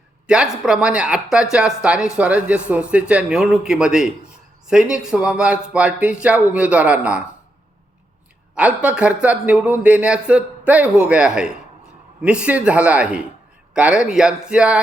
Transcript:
त्याचप्रमाणे आत्ताच्या स्थानिक स्वराज्य संस्थेच्या निवडणुकीमध्ये सैनिक समाज पार्टीच्या उमेदवारांना अल्प खर्चात निवडून देण्याचं तय हो गया आहे, निश्चित झालं आहे. कारण यांच्या.